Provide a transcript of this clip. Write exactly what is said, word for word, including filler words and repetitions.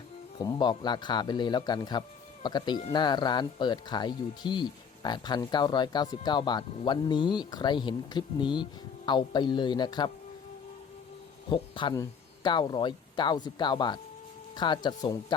ผมบอกราคาไปเลยแล้วกันครับ ปกติหน้าร้านเปิดขายอยู่ที่ แปดพันเก้าร้อยเก้าสิบเก้า บาท วันนี้ใครเห็นคลิปนี้เอาไปเลยนะครับ หกพันเก้าร้อยเก้าสิบเก้า บาท ค่าจัดส่ง